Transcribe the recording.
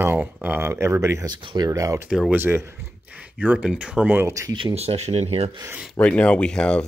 Now, everybody has cleared out. There was a Europe in Turmoil teaching session in here. Right now we have